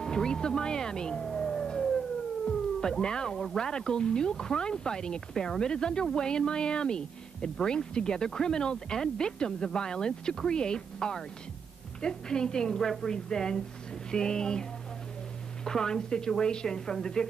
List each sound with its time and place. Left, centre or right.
0.0 s music: centre
2.4 s speech: centre